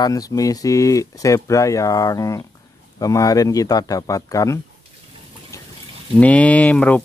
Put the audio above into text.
Transmisi zebra yang kemarin kita dapatkan. Ini merupakan.